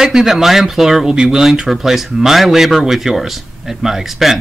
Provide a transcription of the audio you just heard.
Likely that my employer will be willing to replace my labor with yours, at my expense.